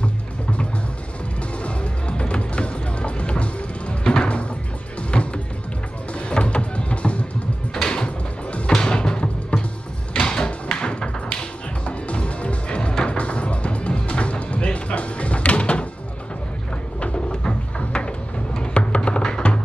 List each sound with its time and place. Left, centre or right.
0.0 s music: left
4.0 s music: left
7.7 s door: left
8.5 s music: left
8.7 s music: left
9.5 s music: left
10.1 s music: left
12.9 s music: left
13.2 s music: left
17.0 s a sound: left
18.6 s music: left